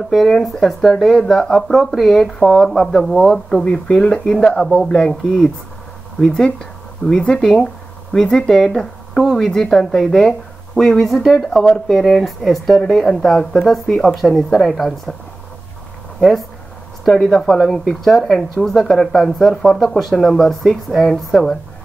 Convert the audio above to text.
Parents yesterday. The appropriate form of the verb to be filled in the above blank is visit, visiting, visited, to visit ಅಂತ ಇದೆ. We visited our parents yesterday ಅಂತ ಆಗ್ತದೆ. C option is the right answer. Yes, study the following picture and choose the correct answer for the question number 6 and 7.